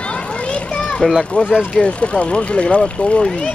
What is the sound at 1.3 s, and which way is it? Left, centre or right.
Speech, left.